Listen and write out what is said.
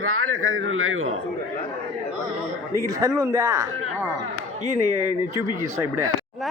రాలే కదా లైవ్. నీకు సెల్ ఉందా? ఈ నేను చూపించిస్తా ఇప్పుడే.